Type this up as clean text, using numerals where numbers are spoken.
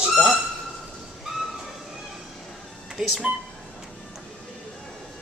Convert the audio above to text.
Stop. Basement.